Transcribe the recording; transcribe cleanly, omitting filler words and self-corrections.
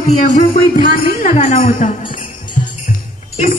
है, वो कोई ध्यान नहीं लगाना होता। इस।